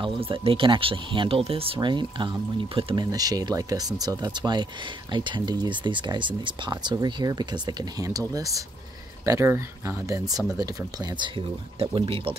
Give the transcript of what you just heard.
That they can actually handle this, right? When you put them in the shade like this. And so that's why I tend to use these guys in these pots over here, because they can handle this better than some of the different plants that wouldn't be able to.